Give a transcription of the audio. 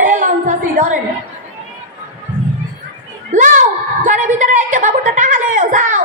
এলাম চাচি, ধরেন। লাও, ঘরের ভিতরে রেখে বাবুরটা টাকা লইও যাও।